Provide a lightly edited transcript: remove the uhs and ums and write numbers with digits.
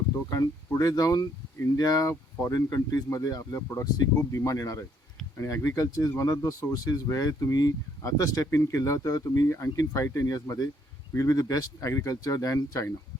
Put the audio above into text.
शकतो, कारण पुढे जाऊन इंडिया फॉरेन कंट्रीजमध्ये आपल्या प्रोडक्ट्सची खूप डिमांड येणार आहे आणि agriculture is one of the sources where तुम्ही आता स्टेप इन केलं तर तुम्ही आणखीन 5-10 इयर्समध्ये will be the best agriculture than China.